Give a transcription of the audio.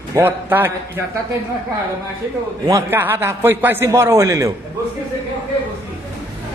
Botar. Já tá terminando a carrada, mas chega outra. Uma carrada foi quase embora hoje, Leleu. É você quer o quê, você?